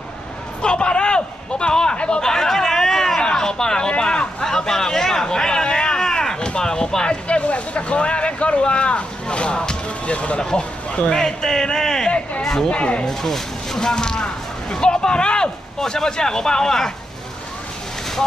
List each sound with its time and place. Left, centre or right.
0.6 s a sound: left
3.2 s vehicle: centre
11.1 s speech: centre
12.6 s speech: left
13.0 s speech: centre